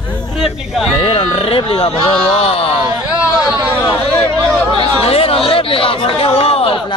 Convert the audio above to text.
Réplica. Le dieron réplica porque es Wolf. Le dieron réplica porque es Wolf.